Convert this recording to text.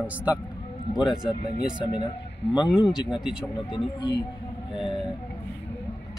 རྟགས་བོར་ར་མཛད་ན་ངས་བསམ་མེད་ན་མང་ཉུང་ཅིག་ང་ཏི་ཕྱོགས་ན་ཏེ་ནེ་ཨི་